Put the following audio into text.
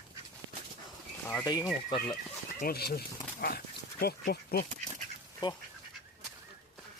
அடையும் உட்காரல. போ போ போ போ.